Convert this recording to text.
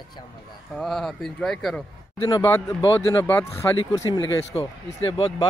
अच्छा मजा। हाँ, तो एंजॉय करो। बहुत दिनों बाद खाली कुर्सी मिल गई इसको, इसलिए बहुत।